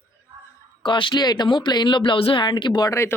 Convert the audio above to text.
Costly item, ప్లెయిన్లో blouse, హ్యాండ్కి border అయితే.